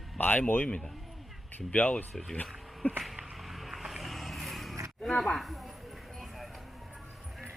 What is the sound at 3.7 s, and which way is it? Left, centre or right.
Vehicle, centre.